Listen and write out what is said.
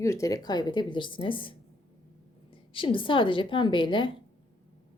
Yürüterek kaybedebilirsiniz. Şimdi sadece pembeyle.